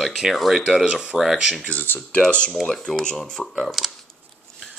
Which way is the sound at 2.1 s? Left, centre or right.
Left.